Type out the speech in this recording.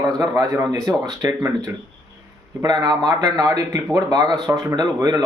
గారు రాజీనామా చేసి ఒక స్టేట్మెంట్ ఇచ్చాడు. ఇప్పుడు ఆయన మాట్లాడిన ఆడియో క్లిప్ కూడా బాగా సోషల్ మీడియాలో వైరల్.